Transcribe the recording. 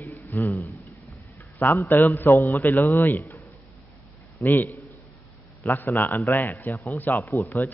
ซ้ำเติมส่งมันไปเลย นี่ ลักษณะอันแรกจะของชอบพูดเพ้อ